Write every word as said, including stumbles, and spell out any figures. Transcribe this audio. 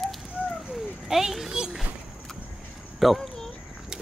Go.